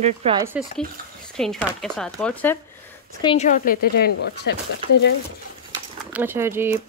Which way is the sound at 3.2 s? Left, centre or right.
Centre.